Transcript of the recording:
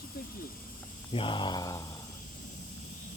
야.